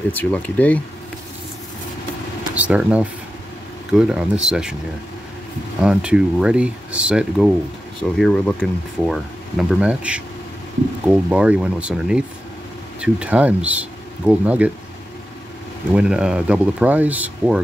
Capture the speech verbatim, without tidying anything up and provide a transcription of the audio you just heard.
It's your lucky day. Starting off good on this session here. On to Ready, Set, Gold. So here we're looking for number match. Gold bar, you win what's underneath. Two times gold nugget. You win uh, double the prize or